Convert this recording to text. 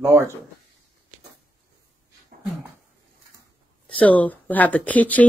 Larger. So we have the kitchen.